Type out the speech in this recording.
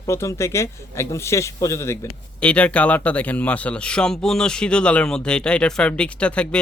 প্রথম থেকে একদম শেষ পর্যন্ত দেখবেন। এটার কালারটা দেখেন মাশাআল্লাহ, সম্পূর্ণ সিঁদুর লালের মধ্যে। এটার ফ্যাব্রিক্সটা থাকবে।